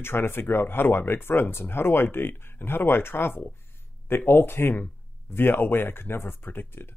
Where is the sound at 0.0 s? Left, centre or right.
Left.